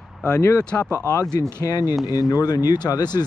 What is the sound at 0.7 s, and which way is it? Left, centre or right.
Speech, left.